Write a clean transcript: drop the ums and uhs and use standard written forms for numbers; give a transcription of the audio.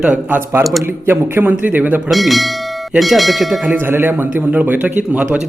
बैठक आज पार पडली. या मुख्यमंत्री देवेंद्र फडणवीस यांच्या अध्यक्षतेखाली झालेल्या मंत्रिमंडळ बैठकीत महत्वाचे.